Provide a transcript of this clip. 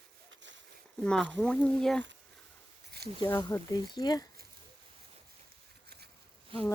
Магонія, ягоди є.